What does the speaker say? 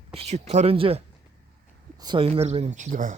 Küçük karınca sayılır benimki daha.